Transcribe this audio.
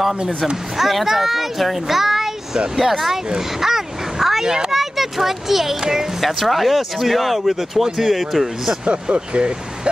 Communism, the anti-authoritarian. Guys, Yes. Guys, are you guys the 28ers? That's right. Yes, we are. We're the 28ers. Okay.